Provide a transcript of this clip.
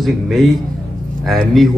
Zing mei, mi.